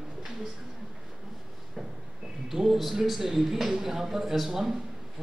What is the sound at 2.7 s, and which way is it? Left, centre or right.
A man's voice, centre.